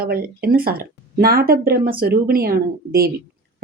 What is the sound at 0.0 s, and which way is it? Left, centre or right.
Speech, right.